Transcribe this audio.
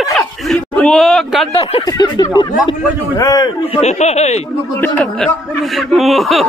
ఓ కడ్డ.